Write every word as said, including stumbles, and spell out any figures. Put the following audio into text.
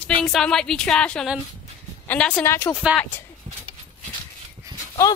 Thinks I might be trash on him, and that's an actual fact. Oh.